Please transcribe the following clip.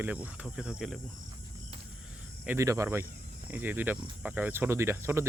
লেবু, থোকে থোকে লেবু। এই দুইটা পারবাই, এই যে এই দুইটা পাকা, ছোট দুইটা, ছোট।